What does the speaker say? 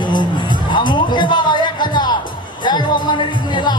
हमहू के बाबा 1000 जाएगो मनरी मेला।